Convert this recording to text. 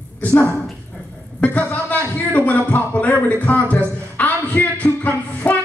It's not. Because I'm not here to win a popularity contest. I'm here to confront